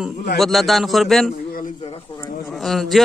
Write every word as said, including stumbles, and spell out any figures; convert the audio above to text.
বদলা দান করবেন। জি।